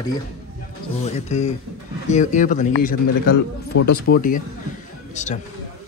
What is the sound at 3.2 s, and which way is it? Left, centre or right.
Speech, left.